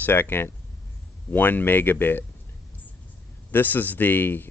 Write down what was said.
Second, 1 megabit. This is the